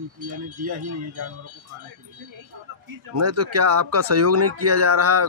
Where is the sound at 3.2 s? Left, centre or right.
Right.